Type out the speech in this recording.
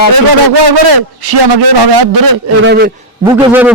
এই কথা কোয়ার পরে সে আমাকে এভাবে হাত ধরে এইভাবে বুকে ধরে।